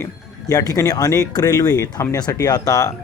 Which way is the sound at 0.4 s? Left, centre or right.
Left.